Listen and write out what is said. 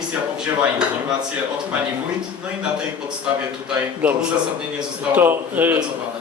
Komisja powzięła informację od pani wójt, no i na tej podstawie tutaj to uzasadnienie zostało wypracowane.